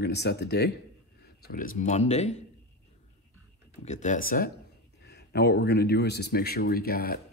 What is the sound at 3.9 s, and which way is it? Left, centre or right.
Speech, left.